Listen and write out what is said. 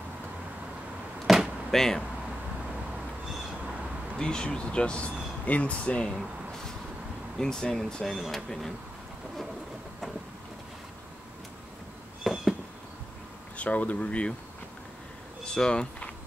Bam. These shoes are just insane. Insane, insane in my opinion. Start with the review. So,